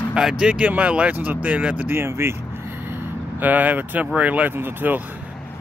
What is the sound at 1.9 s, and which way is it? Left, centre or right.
Speech, right.